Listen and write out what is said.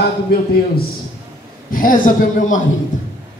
Meu Deus, reza pelo meu marido.